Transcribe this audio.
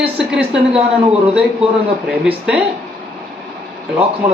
యేసుక్రీస్తుని గాన నువ్వు హృదయపూర్వకంగా ప్రేమిస్తే లోకములో.